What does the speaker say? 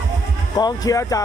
กองเชียร์จาก